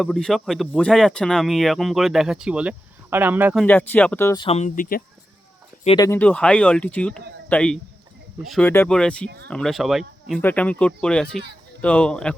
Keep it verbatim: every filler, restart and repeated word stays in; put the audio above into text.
ঋষভ হয়তো বোঝা যাচ্ছে না আমি এরকম করে দেখাচ্ছি বলে। আর আমরা এখন যাচ্ছি আপাতত সামনের দিকে। এটা কিন্তু হাই অল্টিটিউড, তাই সোয়েটার পরে আছি আমরা সবাই। ইনফ্যাক্ট আমি কোট পরে আছি। তো।